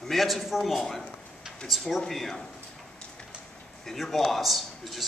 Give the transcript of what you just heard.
Imagine for a moment, it's 4 p.m. and your boss is just